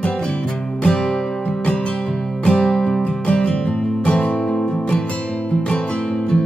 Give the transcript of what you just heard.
(no speech)